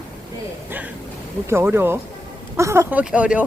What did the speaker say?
네. 왜 이렇게 어려워? 왜 이렇게 어려워?